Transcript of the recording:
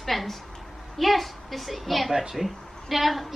Pants. Yes, this, Not yeah. Betty. There.